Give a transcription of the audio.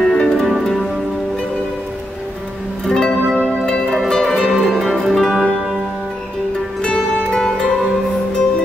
(no speech)